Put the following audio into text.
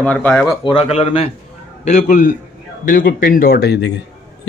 हमारे पास आया हुआ ओरा कलर में, बिल्कुल बिल्कुल पिन डॉट है। ये देखिए।